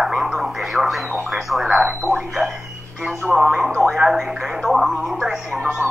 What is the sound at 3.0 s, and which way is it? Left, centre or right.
Speech, centre.